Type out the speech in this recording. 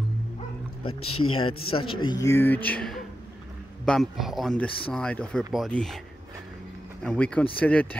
But she had such a huge bump on the side of her body, and we considered